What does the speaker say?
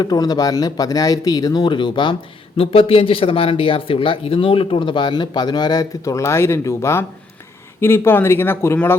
Litre കൊള്ളുന്ന ബാരലിന് 10,200 രൂപ. 35% DRC ഉള്ള 200 ലിറ്റർ കൊള്ളുന്ന ബാരലിന് 11,900 രൂപ. ഇനിയിപ്പോൾ വന്നിരിക്കുന്ന കുരുമുളക്.